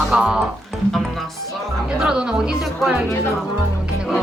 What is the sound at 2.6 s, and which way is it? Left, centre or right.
Speech, centre.